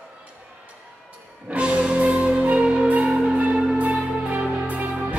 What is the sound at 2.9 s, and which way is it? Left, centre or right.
Music, right.